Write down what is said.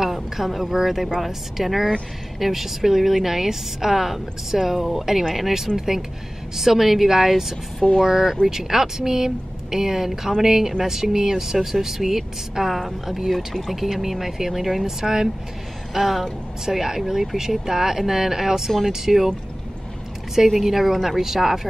come over. They brought us dinner and it was just really, really nice. So anyway, and I just want to thank so many of you guys for reaching out to me and commenting and messaging me. It was so, so sweet of you to be thinking of me and my family during this time. So yeah, I really appreciate that. And then I also wanted to say thank you to everyone that reached out after